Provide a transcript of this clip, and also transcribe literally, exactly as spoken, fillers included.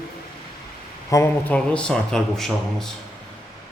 Hamam otağı, sanitar qovşağımız.